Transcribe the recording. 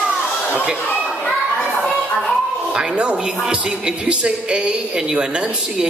Okay. I know. You see, if you say A and you enunciate.